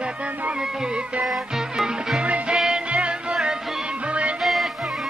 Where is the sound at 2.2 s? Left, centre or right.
Right.